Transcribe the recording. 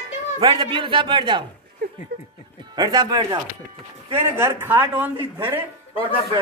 बैठ जाओ बीएलओ साहब, बैठ जाओ, बैठ जाओ, बैठ जाओ। तेरे घर खाट ऑन the घर और।